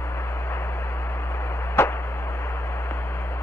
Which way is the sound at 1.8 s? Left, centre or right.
Left.